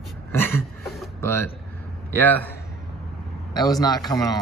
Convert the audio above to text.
But yeah, that was not coming off.